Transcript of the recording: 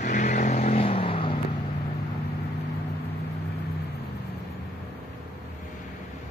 (no speech)